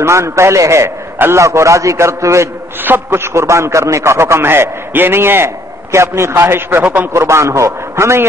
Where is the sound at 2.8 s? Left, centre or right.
Right.